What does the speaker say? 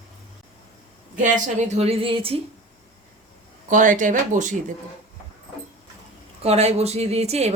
Gas আমি ধরিয়ে দিয়েছি, কড়াইটা এবার বসিয়ে দেব। কড়াই বসিয়ে দিয়েছি। এবার।